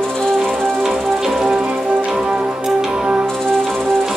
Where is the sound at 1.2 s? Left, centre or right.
Centre.